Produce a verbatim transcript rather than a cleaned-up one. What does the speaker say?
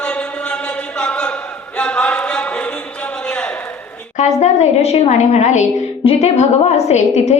निवडून आणण्याची ताकद या लाडक्या बहिणींच्या मध्ये आहे. खासदार धैर्यशील माने म्हणाले, जिथे भगवा असेल तिथे.